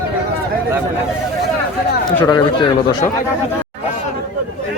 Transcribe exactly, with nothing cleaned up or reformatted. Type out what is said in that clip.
তিনশো টাকা বিক্রি হয়ে গেল দর্শক।